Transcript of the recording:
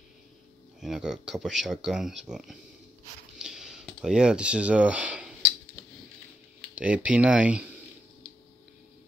And I got a couple of shotguns, but yeah, this is the AP9.